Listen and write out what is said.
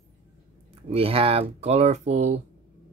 We have colorful.